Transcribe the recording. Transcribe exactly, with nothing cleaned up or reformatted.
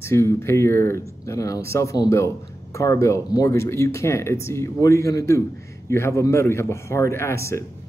to pay your, I don't know, cell phone bill, car bill, mortgage. But you can't. It's, what are you gonna do? You have a metal, you have a hard asset.